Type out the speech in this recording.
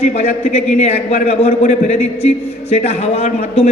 বাজার থেকে কিনে একবার ব্যবহার করে ফেলে দিচ্ছি, সেটা হাওয়ার মাধ্যমে।